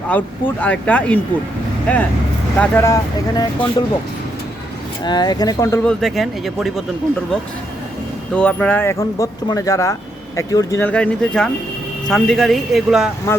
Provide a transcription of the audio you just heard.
Output আর একটা input. হ্যাঁ, তাছাড়া এখানে কন্ট্রোল বক্স, এখানে কন্ট্রোল বক্স দেখেন, এই যে পরিবর্তন কন্ট্রোল বক্স। তো আপনারা এখন বর্তমানে যারা একটি অরিজিনাল গাড়ি নিতে চান, সান্দি গাড়ি, এগুলা মাল।